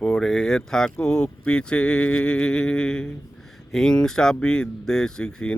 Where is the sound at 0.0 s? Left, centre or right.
Centre.